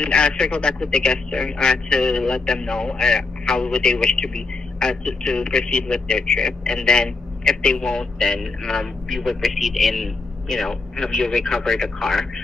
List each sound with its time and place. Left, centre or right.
0.0 s a man's voice: left